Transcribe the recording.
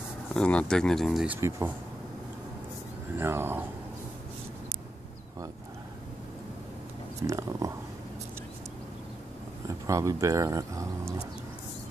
There's no dignity in these people. No. What? No. They probably bear.